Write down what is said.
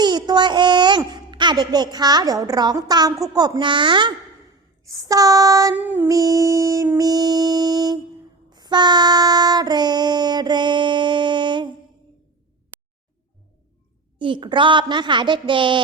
4 ตัวเองอ่ะเด็กๆ คะ เดี๋ยวร้องตามครูกบนะ ซอนมีมี ฟาเรเร อีกรอบนะคะเด็